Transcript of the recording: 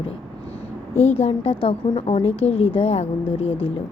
এই গানটা তখন অনেকের হৃদয়ে আগুন ধরিয়ে দিল।